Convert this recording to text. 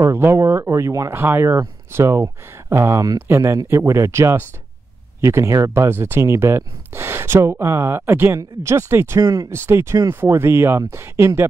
Or lower, or you want it higher. So, and then it would adjust. You can hear it buzz a teeny bit. So again, just stay tuned for the in-depth.